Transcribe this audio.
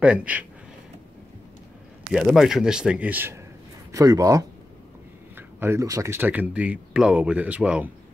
Bench. Yeah, the motor in this thing is foobar, and it looks like it's taken the blower with it as well.